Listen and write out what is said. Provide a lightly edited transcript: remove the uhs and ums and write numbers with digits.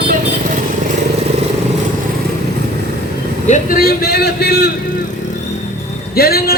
എത്രയും വേഗത്തിൽ ജനങ്ങളെ.